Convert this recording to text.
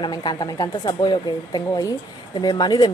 Me encanta ese apoyo que tengo ahí de mi hermano y de